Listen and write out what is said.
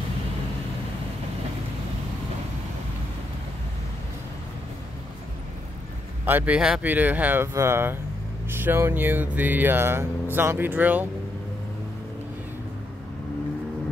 I'd be happy to have shown you the zombie drill.